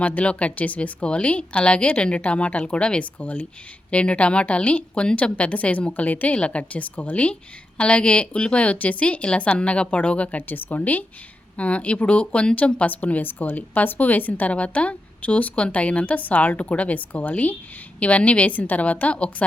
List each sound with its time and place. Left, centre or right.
0.2 s a woman's voice: left
0.8 s speech: left
3.2 s a woman's voice: left
3.9 s a woman's voice: left
10.5 s a woman's voice: left
14.5 s a woman's voice: left